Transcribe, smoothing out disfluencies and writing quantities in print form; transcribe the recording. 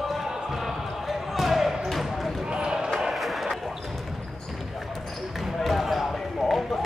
Onko?